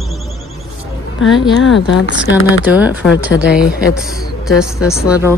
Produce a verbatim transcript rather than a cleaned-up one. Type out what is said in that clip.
But yeah, that's gonna do it for today. It's just this little